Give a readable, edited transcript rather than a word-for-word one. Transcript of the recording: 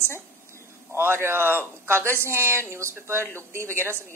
हैं और कागज हैं, न्यूज़पेपर, लुगदी वगैरह सब।